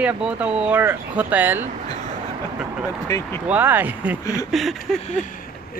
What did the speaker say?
About our hotel? Nothing. Why?